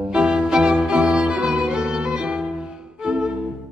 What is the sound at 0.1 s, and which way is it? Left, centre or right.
Music, right.